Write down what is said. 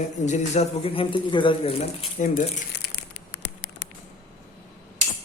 İnceleyeceğiz bugün hem teknik özelliklerinden hem de.